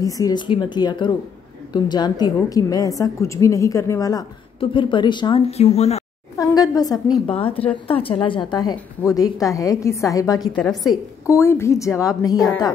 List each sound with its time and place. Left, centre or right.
0.0 s a woman's voice: centre
6.3 s a woman's voice: centre
10.6 s a woman's voice: centre